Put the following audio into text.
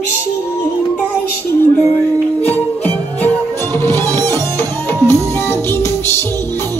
ꯅꯨꯡꯁꯤ ꯌꯦꯟꯗꯥꯏꯁꯤꯗ ꯅꯨꯔꯥꯒꯤ ꯅꯨꯡꯁꯤ.